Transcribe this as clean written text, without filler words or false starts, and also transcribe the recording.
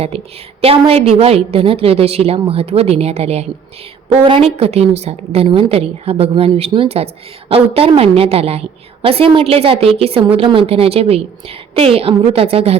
जाते. त्यामुळे दिवाळीत धनत्रयोदशीला महत्त्व देण्यात आले आहे. पौराणिक कथेनुसार धन्वंतरी हा भगवान विष्णूंचाच अवतार मानण्यात आला आहे. असे म्हटले जाते की समुद्र मंथनाच्या वेळी ते अमृताचा घात.